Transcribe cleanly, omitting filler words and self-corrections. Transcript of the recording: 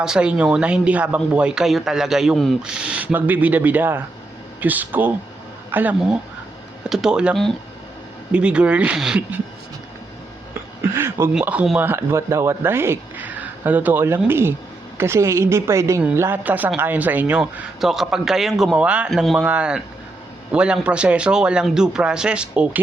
Sa inyo na hindi habang buhay kayo talaga yung magbibida-bida. Diyos ko, alam mo, totoo lang, baby girl. Huwag mo ako ma-what the heck. Sa totoo lang, mi. Kasi hindi pwedeng lahat sasang-ayon sa inyo. So kapag kayo yung gumawa ng mga walang proseso, walang due process, okay.